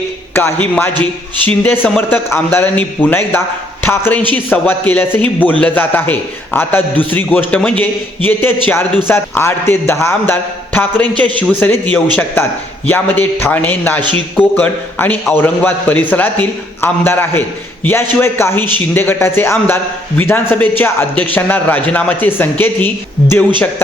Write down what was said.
काही माजी शिंदे समर्थक आमदारांनी पुन्हा एकदा ठाकरेंशी संवाद केल्याचंही बोललं जात आहे. आता दुसरी गोष्ट म्हणजे येत्या 4 दिवसात 8 ते 10 आमदार ठाकरेंच्या शिवसेनेत येऊ शकतात. यामध्ये ठाणे, नाशिक, कोकण आणि औरंगाबाद परिसरातील आमदार आहेत. याशिवाय काही शिंदे गटाचे आमदार विधानसभेच्या अध्यक्षांना राजीनामाचे संकेतही देऊ शकतात.